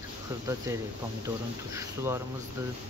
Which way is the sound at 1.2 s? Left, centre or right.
Centre.